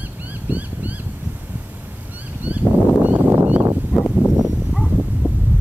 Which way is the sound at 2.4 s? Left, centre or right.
Right.